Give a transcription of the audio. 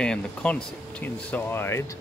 And the concept inside.